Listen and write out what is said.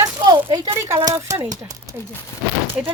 ও, এইটারই colour option এইটা, এই যে। এটা।